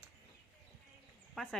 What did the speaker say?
มาใส่